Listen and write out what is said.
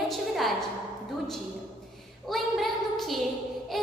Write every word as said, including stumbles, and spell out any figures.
Atividade do dia. Lembrando que